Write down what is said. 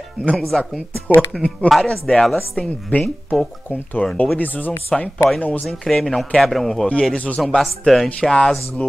não usar contorno. Várias delas têm bem pouco contorno. Ou eles usam só em pó e não usam em creme, não quebram o rosto. E eles usam bastante a Aslu.